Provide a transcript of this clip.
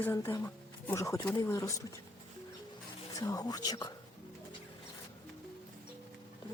Хризантема. Може, хоч вони виростуть. Це огурчик.